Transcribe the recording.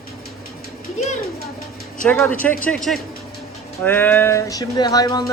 Gidiyorum zaten. Çek hadi, çek çek çek. Şimdi hayvanları.